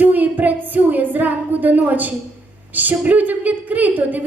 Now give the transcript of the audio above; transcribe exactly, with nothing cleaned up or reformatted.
Працює, працює зранку до ночі, щоб людям відкрито дивитися.